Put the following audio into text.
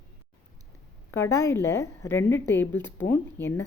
கடாயில் 2 table spoon எண்ணெய்.